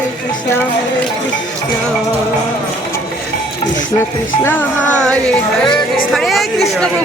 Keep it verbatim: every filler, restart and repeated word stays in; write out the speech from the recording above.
Krishna Hare Krishna Krishna Krishna Hare Hare Hare Krishna.